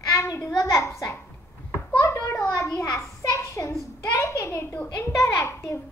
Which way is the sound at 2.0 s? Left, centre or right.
Left.